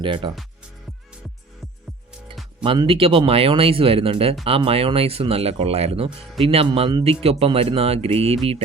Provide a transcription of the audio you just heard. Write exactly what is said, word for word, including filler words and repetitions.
കേട്ടോ. മന്തിക്കൊപ്പം മയോണൈസ് വരുന്നുണ്ട്. ആ മയോണൈസ് നല്ല കൊള്ളായിരുന്നു. പിന്നെ ആ മന്തിക്കൊപ്പം വരുന്ന ആ ഗ്രേവി.